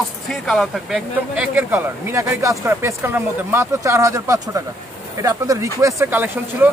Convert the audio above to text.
অস্থির কালার থাকবে, একদম একের কালার, মিনাকারি কাজ করা পেস্ট কালারের মধ্যে, মাত্র 4500 টাকা। এটা আপনাদের রিকোয়েস্টের কালেকশন ছিল।